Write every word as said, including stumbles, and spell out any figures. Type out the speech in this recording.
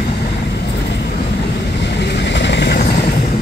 (no speech)